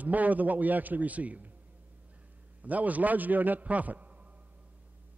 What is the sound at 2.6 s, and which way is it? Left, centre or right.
A man's voice, right.